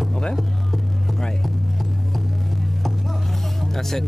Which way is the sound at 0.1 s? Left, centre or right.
Left.